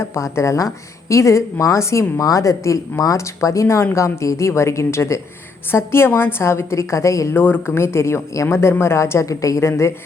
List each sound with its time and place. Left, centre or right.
0.0 s a woman's voice: left
7.3 s speech: left
7.8 s a woman's voice: left